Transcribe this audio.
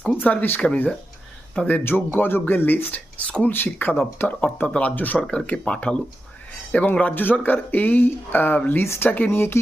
School service commission তাদের যোগ্য অযোগ্যের list school শিক্ষা দপ্তর অর্থাৎ রাজ্য সরকারকে পাঠালো এবং রাজ্য সরকার এই লিস্টটাকে নিয়ে কি